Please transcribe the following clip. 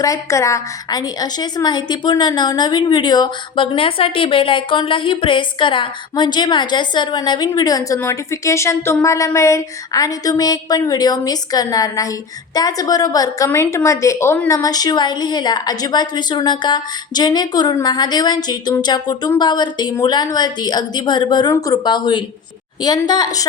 Subscribe करा आणि असेच माहितीपूर्ण नवनवीन व्हिडिओ बघण्यासाठी बेल आयकॉनलाही प्रेस करा, म्हणजे माझ्या सर्व नवीन व्हिडिओंचं नोटिफिकेशन तुम्हाला मिळेल आणि तुम्ही एक पण व्हिडिओ मिस करणार नाही. त्याचबरोबर कमेंटमध्ये ओम नमः शिवाय लिहायला अजिबात विसरू नका, जेणेकरून महादेवांची तुमच्या कुटुंबावरती, मुलांवरती अगदी भरभरून कृपा होईल. यंदा.